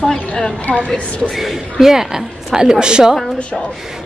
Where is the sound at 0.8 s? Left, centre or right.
Left.